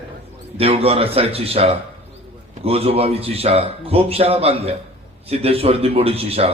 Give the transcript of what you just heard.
देवगाव रसाळची शाळा, गोजोबावीची शाळा, खूप शाळा बांधल्या, सिद्धेश्वर दिंबोडीची शाळा.